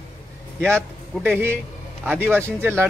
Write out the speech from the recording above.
यात कुठेही आदिवासींचे लढ.